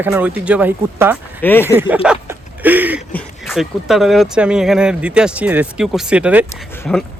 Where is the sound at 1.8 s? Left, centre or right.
Centre.